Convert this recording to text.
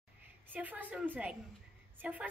Se eu fosse um desenho. Se eu fosse